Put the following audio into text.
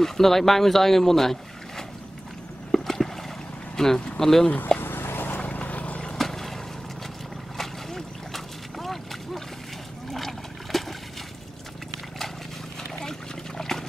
នៅឡៃបាយមួយស្អីថ្ងៃមុនហើយណាអត់លឿន។